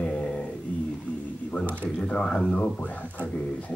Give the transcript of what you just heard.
Y bueno, seguiré trabajando pues hasta que